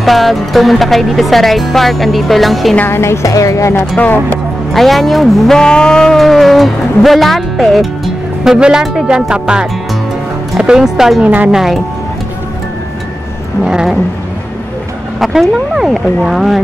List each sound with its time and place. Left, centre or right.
0.0 s speech: centre
2.9 s speech: left
4.0 s speech: left
4.7 s speech: centre
5.6 s music: centre
6.1 s speech: centre
8.5 s speech: centre
10.7 s speech: centre
11.2 s a woman's voice: right
11.5 s speech: centre
15.1 s speech: centre